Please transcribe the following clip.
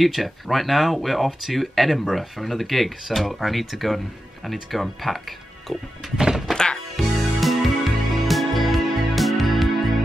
Future. Right now we're off to Edinburgh for another gig, so I need to go and pack. Cool. Ah!